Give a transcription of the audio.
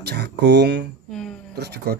Jagung terus digodhog.